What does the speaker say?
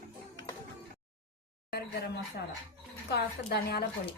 గరం మసాలా, కాస్త ధనియాల పొడి.